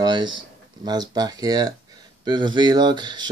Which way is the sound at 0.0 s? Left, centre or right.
Centre.